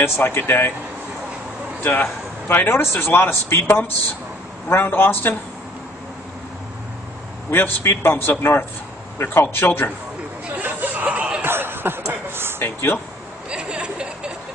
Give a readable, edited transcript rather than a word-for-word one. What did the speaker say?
It's like a day. But I noticed there's a lot of speed bumps around Austin. We have speed bumps up north. They're called children. Thank you.